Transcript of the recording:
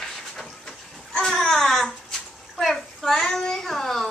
Ah, we're finally home.